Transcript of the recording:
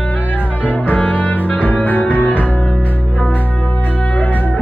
(no speech)